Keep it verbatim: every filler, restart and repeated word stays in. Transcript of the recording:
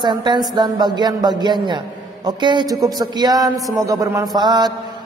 Sentence dan bagian-bagiannya. Oke, cukup sekian, semoga bermanfaat.